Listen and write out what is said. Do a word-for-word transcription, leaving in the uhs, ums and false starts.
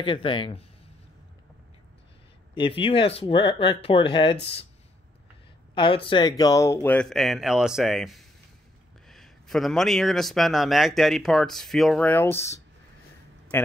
Second thing, if you have Recport heads, I would say go with an L S A. For the money you're gonna spend on Mac Daddy parts, fuel rails, and